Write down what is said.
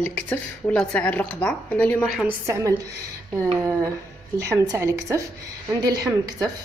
الكتف ولا تاع الرقبة. أنا اليوم راح نستعمل اللحم تاع الكتف. عندي لحم كتف.